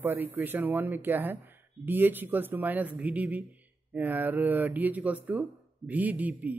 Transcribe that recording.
पर इक्वेशन 1 में क्या है, dH equals to minus VdB और dH equals to VdP।